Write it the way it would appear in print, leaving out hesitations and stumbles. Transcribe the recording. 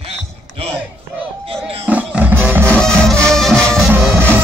That's a dog. Getting down to the side.